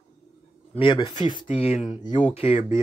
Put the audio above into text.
Maybe 15 UK-based.